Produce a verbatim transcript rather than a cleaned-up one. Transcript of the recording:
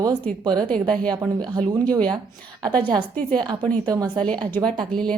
व्यवस्थित परत एकदा हे आपण हलवून घेऊया. आता जास्तीचे आपण इथं मसाले अजिबात टाकलेले.